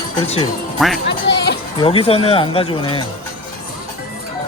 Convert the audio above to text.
그렇지. 여기서는 안 가져오네.